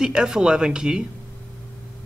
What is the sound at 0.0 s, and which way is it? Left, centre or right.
Speech, centre.